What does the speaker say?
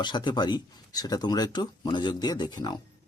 বসাতে পারি, সেটা তোমরা একটু মনোযোগ দিয়ে দেখে নাও।